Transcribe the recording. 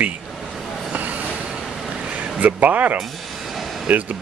The bottom is the